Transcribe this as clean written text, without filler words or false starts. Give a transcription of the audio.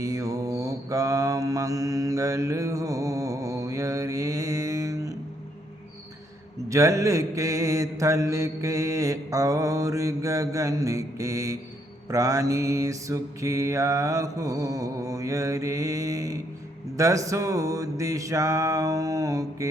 का मंगल होय रे। जल के थल के और गगन के प्राणी सुखिया होय रे। दसों दिशाओं के।